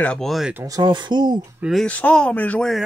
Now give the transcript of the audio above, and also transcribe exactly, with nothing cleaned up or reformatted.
La boîte, on s'en fout. Je les sors, mes jouets.